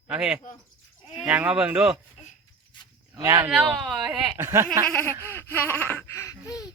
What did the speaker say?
มาพี่ ย่างมาเบิ่งดู งามอยู่ หล่อแท้.